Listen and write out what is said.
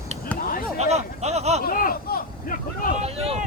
나가 나가 가. 그냥 걷어.